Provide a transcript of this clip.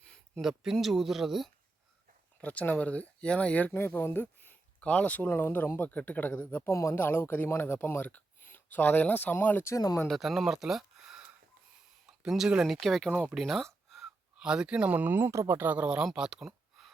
இந்த பிஞ்சு உதிர்றது பிரச்சனை வருது. ஏன்னா ஏற்கனவே இப்போ வந்து கால சூழ்நிலை வந்து ரொம்ப கெட்டு கிடக்குது. வெப்பம் வந்து அளவுக்கு அதிகமான வெப்பமாக இருக்குது. ஸோ அதையெல்லாம் சமாளித்து நம்ம இந்த தென்னை மரத்தில் பிஞ்சுகளை நிற்க வைக்கணும் அப்படின்னா அதுக்கு நம்ம நுண்ணூற்ற பற்றாக்குறை வராமல் பார்த்துக்கணும்.